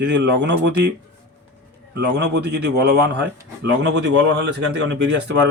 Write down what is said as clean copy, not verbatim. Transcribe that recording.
যদি লগ্নপতি যদি বলবান হয়, লগ্নপতি বলবান হলে সেখান থেকে আপনি বেরিয়ে আসতে পারবেন।